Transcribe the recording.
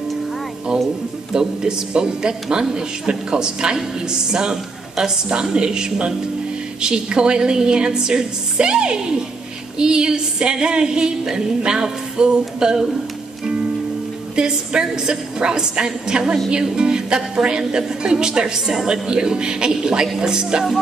Although this bold admonishment caused Tyee some astonishment, she coyly answered, "Say, you said a heaping mouthful, Bo. This bergs of frost, I'm telling you, the brand of hooch they're selling you ain't like the stuff.